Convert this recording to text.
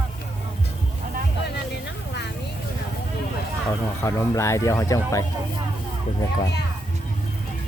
ข้าวนมหลาย เดี๋ยวเฮาจั่งไป เบิ่งไปก่อน